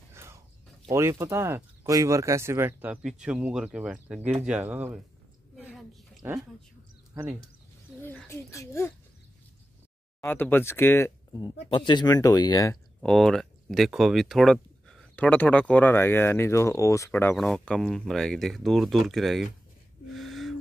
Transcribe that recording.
और ये पता है कई बार कैसे बैठता है, पीछे मुंह करके बैठता है, गिर जाएगा कभी। हैं? है नहीं? 7:25 हुई है और देखो अभी थोड़ा थोड़ा थोड़ा कोहरा रह गया, यानी जो ओस पड़ा अपना वो कम रहेगी। देख दूर दूर की रहेगी।